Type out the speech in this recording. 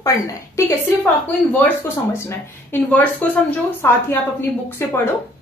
पढ़ना है, ठीक है। सिर्फ आपको इन वर्ड्स को समझना है, इन वर्ड्स को समझो, साथ ही आप अपनी बुक से पढ़ो।